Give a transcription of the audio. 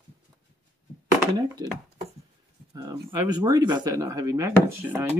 connected. I was worried about that not having magnets, and I